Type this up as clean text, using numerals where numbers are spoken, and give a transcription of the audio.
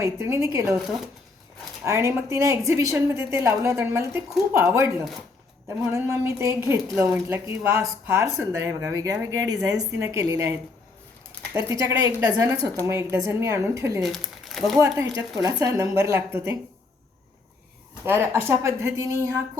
मैत्रिणीने केलं होतं आणि मग तिने एक्झिबिशनमध्ये ते लावलं होतं आणि मला ते खूप आवडलं, तर म्हणून मग मी ते घेतलं. म्हटलं की वास फार सुंदर आहे बघा, वेगळ्या वेगळ्या डिझाईन्स तिनं केलेल्या आहेत. तर तिच्याकडे एक डझनच होतं, मग एक डझन मी आणून ठेवलेले आहेत. बघू आता ह्याच्यात कोणाचा नंबर लागतो ते. तर अशा पद्धतीने हा खूप.